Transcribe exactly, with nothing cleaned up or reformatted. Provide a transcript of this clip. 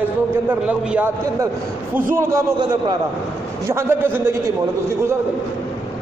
के अंदर, लग़वियात के अंदर, फजूल कामों के अंदर पड़ा रहा, यहाँ तक कि ज़िंदगी की मोहलत उसकी गुजर गई।